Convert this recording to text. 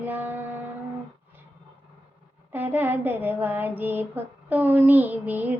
તારા દરવાજે ભક્તોની ભીડ.